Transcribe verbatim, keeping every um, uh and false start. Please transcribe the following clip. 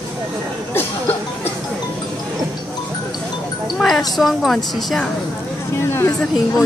妈呀，双管齐下！天哪！又是苹果。